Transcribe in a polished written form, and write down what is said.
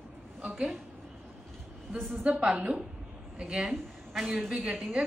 Okay, this is the pallu again, and you will be getting a